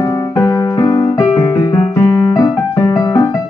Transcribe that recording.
(no speech)